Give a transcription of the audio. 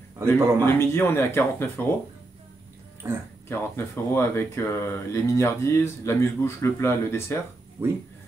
Le midi, on est à 49 euros. 49 euros avec les mignardises, l'amuse-bouche, le plat, le dessert. Oui.